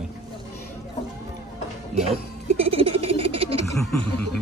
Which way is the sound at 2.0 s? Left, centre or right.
Centre.